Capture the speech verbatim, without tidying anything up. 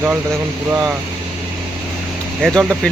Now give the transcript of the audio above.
জলটা দেখুন পুরা, এই জলটা।